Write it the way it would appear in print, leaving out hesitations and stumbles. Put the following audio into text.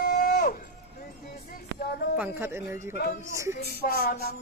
Pankhat energy khotom.